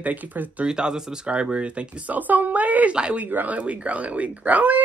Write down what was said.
Thank you for 3,000 subscribers. Thank you so, so much. Like, we growing, we growing, we growing.